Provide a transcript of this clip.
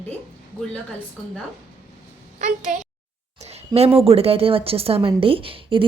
గుళ్ళో కలుసుకుందాం. అంతే. మేము గుడికైతే వచ్చేసామండి. ఇది.